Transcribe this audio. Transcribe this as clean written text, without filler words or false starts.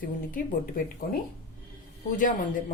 శివునికి బొట్టు పెట్టుకొని పూజా మందిరం.